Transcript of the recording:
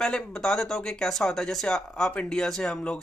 पहले बता देता हूँ कि कैसा होता है। जैसे आप इंडिया से हम लोग।